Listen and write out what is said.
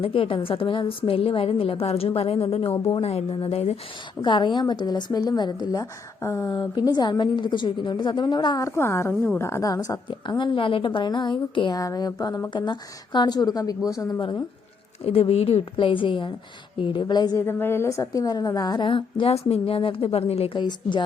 കേട്ടെന്ന്. സത്യം പറഞ്ഞാൽ അത് സ്മെല്ല് വരുന്നില്ല. അപ്പോൾ അർജുൻ പറയുന്നുണ്ട് നോ ബോൺ ആയിരുന്നു, അതായത് നമുക്ക് അറിയാൻ പറ്റുന്നില്ല, സ്മെല്ലും വരത്തില്ല. പിന്നെ ജാൻമണിന്റെ അടുത്ത് ചോദിക്കുന്നുണ്ട്, സത്യം പറഞ്ഞാൽ അവിടെ ആർക്കും അറിഞ്ഞുകൂടാ, അതാണ് സത്യം. അങ്ങനെ ലാലേട്ടൻ പറയണ ഓക്കെ, അപ്പോൾ നമുക്കെന്നാൽ കാണിച്ചു കൊടുക്കാം ബിഗ് ബോസ് എന്നും പറഞ്ഞു ഇത് വീഡിയോ പ്ലേ ചെയ്യാണ്. വീഡിയോ പ്ലേ ചെയ്തപ്പോഴല്ലേ സത്യം വരണത്. ആരാ? ജാസ്മിൻ. ഞാൻ നേരത്തെ പറഞ്ഞില്ലേ കൈസ്.